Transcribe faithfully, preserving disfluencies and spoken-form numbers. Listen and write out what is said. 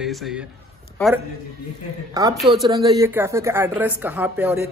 सही है। और आप सोच रहे होंगे ये कैफ़े का एड्रेस कहाँ पे और ये।